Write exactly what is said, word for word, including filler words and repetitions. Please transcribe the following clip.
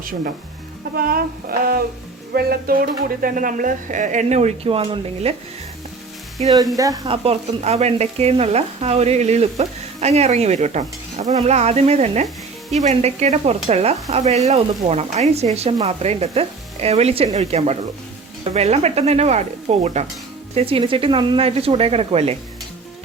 ഉണ്ടാവും. അപ്പോൾ ആ വെള്ളത്തോട് കൂടി തന്നെ നമ്മൾ എണ്ണ ഒഴിക്കുകയെന്നുണ്ടെങ്കിൽ ഇതിന്റെ ആ പുറത്ത് ആ വെണ്ടയ്ക്കയിൽ നിന്നുള്ള ആ ഒരു ഇളിയിളിപ്പ് അങ്ങ് ഇറങ്ങി വരും കേട്ടോ. അപ്പോൾ നമ്മൾ ആദ്യമേ തന്നെ ഈ വെണ്ടയ്ക്കയുടെ പുറത്തുള്ള ആ വെള്ളം ഒന്ന് പോകണം. അതിന് ശേഷം മാത്രമേ ഇതിന്റെ അകത്ത് വെളിച്ചെണ്ണ ഒഴിക്കാൻ പാടുള്ളൂ. വെള്ളം പെട്ടെന്ന് തന്നെ വാടി പോകും കേട്ടോ. പക്ഷേ ചീനച്ചട്ടി നന്നായിട്ട് ചൂടായി കിടക്കുമല്ലേ.